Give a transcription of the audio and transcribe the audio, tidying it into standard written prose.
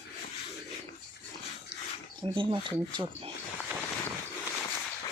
ตอนนี้มาถึงจุด